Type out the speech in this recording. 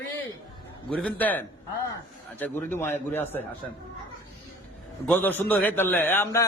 ঘুড়ি ফিনতেন? হ্যাঁ। আচ্ছা, ঘুড়ি দিমু, ঘুড়ি আছে, আসেন। গজল সুন্দর গাইতারলে, আমরা।